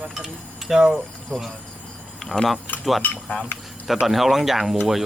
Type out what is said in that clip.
เจ้าสม เอาน้องจวด มะขาม แต่ตอนนี้เขากำลังย่างหมูไว้อยู่